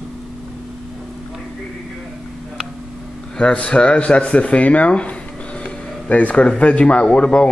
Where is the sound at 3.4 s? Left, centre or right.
Left.